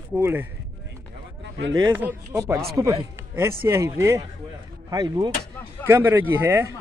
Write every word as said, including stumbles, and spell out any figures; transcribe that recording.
Cooler. Beleza? Opa, desculpa aqui. S R V, Hilux, câmera de ré.